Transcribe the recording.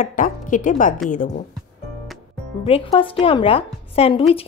কেটে বাদ দিয়ে দেবো। ব্রেকফাস্টে আমরা স্যান্ডউইচ।